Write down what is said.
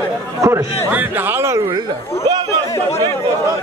Ko'rish. Halol bo'ldi.